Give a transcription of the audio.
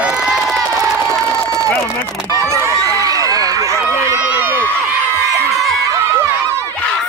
That was next week.